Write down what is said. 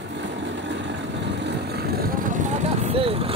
Bagaceira.